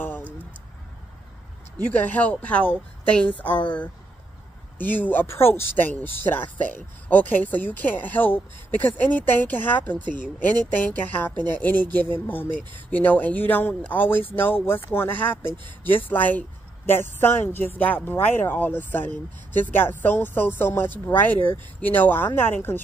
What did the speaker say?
You can help how things are, you approach things, should I say. Okay, so you can't help, because anything can happen to you. Anything can happen at any given moment, and you don't always know what's going to happen. Just like that sun just got brighter all of a sudden, just got so, so, so much brighter. You know, I'm not in control.